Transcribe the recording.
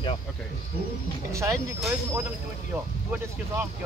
Ja. Okay. Entscheiden die Größenordnung tut ihr. Du hattest gesagt,